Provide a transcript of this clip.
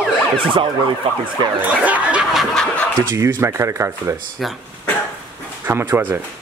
This is all really fucking scary. Did you use my credit card for this? Yeah. How much was it?